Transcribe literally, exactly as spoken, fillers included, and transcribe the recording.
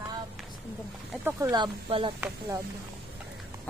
Ito club pala to, club.